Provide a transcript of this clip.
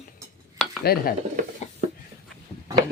કર હાલ.